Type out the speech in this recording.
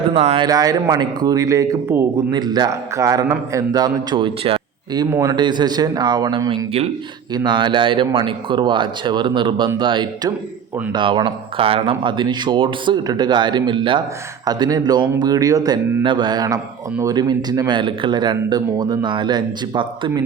അത് 4000 മണിക്കൂറിലേക്ക് പോകുന്നില്ല. കാരണം എന്താണെന്ന് ചോദിച്ചാൽ, ഈ മോണിറ്റൈസേഷൻ ആവണമെങ്കിൽ ഈ 4000 മണിക്കൂർ വാച്ച് അവർ നിർബന്ധമായിട്ടും ഉണ്ടാവണം. കാരണം അതിന് ഷോർട്സ് ഇട്ടിട്ട് കാര്യമില്ല, അതിന് ലോങ് വീഡിയോ തന്നെ വേണം. ഒന്ന് 1 മിനിറ്റിന് മേലേക്കുള്ള 2, 3, 4, 5, 10 മിനിറ്റ്.